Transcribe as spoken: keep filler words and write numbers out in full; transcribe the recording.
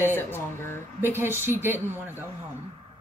Visit longer. Because she didn't want to go home.